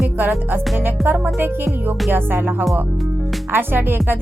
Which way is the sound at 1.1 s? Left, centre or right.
Right.